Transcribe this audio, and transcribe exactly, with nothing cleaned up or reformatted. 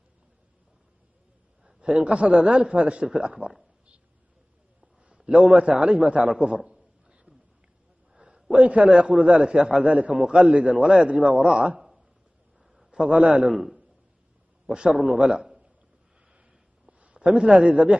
فإن قصد ذلك فهذا الشرك الأكبر، لو مات عليه مات على الكفر. وإن كان يقول ذلك يفعل ذلك مقلدا ولا يدري ما وراءه فضلال وشر وبلاء. فمثل هذه الذبيحة.